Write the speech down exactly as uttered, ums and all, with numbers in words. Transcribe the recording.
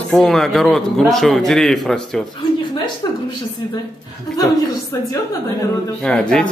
Полный огород грушевых деревьев растет. У них, знаешь, что груши съедают? А у них же стадион над огородом. А, дети.